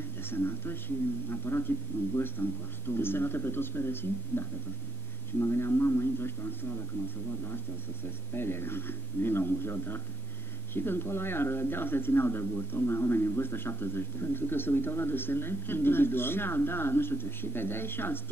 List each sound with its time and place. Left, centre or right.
0.2 s speech: left